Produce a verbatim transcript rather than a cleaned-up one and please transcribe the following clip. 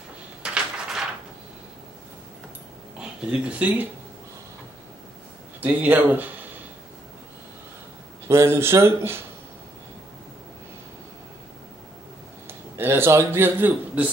As you can see, then you have a brand new shirt, and that's all you have to do. This.